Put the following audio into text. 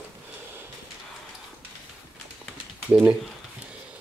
Bene.